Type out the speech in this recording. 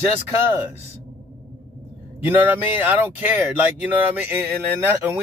Just cuz. You know what I mean? I don't care. Like, you know what I mean? And we